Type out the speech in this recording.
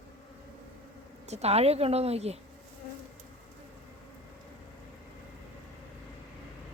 താഴെയൊക്കെ ഉണ്ടോ നോക്കിയേ.